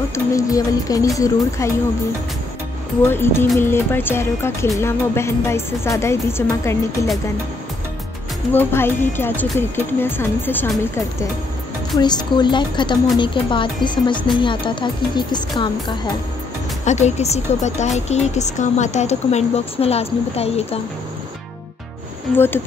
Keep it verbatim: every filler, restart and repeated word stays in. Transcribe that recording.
तुमने ये वाली कैंडी ज़रूर खाई होगी। वो ईदी मिलने पर चेहरों का खिलना, वो बहन भाई से ज़्यादा ईदी जमा करने की लगन, वो भाई ही क्या जो क्रिकेट में आसानी से शामिल करते। पूरी स्कूल लाइफ ख़त्म होने के बाद भी समझ नहीं आता था कि ये किस काम का है। अगर किसी को पता है कि ये किस काम आता है तो कमेंट बॉक्स में लाजमी बताइएगा। वो तो।